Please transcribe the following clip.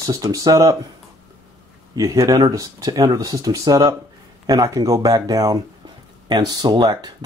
System setup. You hit enter to enter the system setup, and I can go back down and select.